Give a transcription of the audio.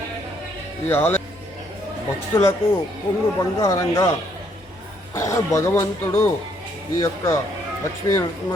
ఈ ఆలయ భక్తులకు కొంగు బంగారంగా భగవంతుడు ఈ యొక్క లక్ష్మీ నరసింహ.